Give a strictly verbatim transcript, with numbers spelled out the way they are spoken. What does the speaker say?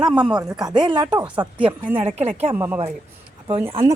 അമ്മമ്മ പറഞ്ഞത്. കഥയല്ല കേട്ടോ, സത്യം എന്ന് ഇടയ്ക്കിടയ്ക്ക് അമ്മമ്മ പറയും. അപ്പോൾ അന്ന്.